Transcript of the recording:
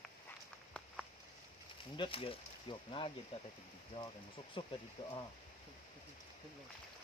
Nindot yok na gyud ta tig video kay musuksok ta dito ah.